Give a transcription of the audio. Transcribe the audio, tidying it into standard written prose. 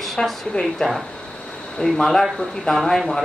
বিশ্বাস ছিল এইটা, ওই মালার প্রতি দানায় মহারাজ।